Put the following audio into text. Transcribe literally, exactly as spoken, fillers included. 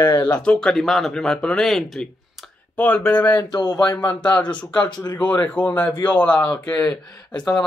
La tocca di mano prima che il pallone entri. Poi il Benevento va in vantaggio su calcio di rigore con Viola, che è stata una